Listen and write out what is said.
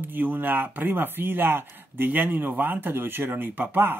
Di una prima fila degli anni 90 dove c'erano i papà.